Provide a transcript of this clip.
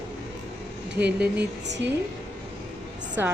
ঢেলে নিচ্ছি।